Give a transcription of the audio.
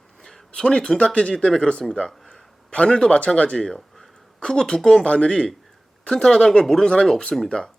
손이 둔탁해지기 때문에 그렇습니다. 바늘도 마찬가지예요. 크고 두꺼운 바늘이 튼튼하다는 걸 모르는 사람이 없습니다.